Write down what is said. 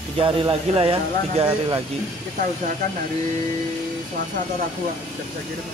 3 hari lagi lah ya, 3 hari lagi. Kita usahakan hari Selasa atau Rabu sudah bisa kirim.